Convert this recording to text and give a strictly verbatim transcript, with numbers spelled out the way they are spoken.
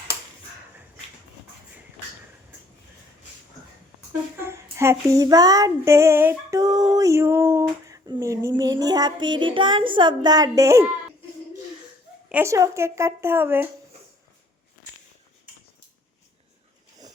Happy birthday to you, many many happy returns of the day. এসো, cake কাটতে হবে।